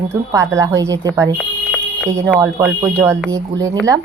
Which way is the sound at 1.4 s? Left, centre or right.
Centre.